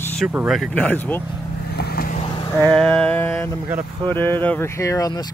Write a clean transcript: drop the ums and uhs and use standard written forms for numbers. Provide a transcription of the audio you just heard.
Super recognizable. And I'm gonna put it over here on this